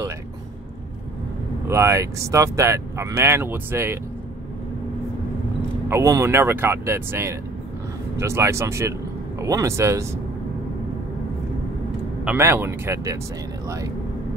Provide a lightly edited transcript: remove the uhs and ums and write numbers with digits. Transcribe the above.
Like stuff that a man would say, a woman would never caught dead saying it. Just like some shit a woman says, a man wouldn't catch dead saying it. Like,